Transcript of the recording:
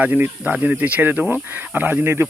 রাজনীতি ছেড়ে দেবো। আর রাজনীতি।